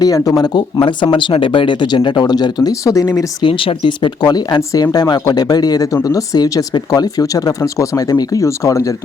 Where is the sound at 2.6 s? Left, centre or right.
Left.